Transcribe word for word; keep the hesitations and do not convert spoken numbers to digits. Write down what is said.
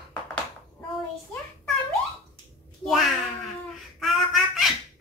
Nulisnya Tami. Ya. Kalau kakak?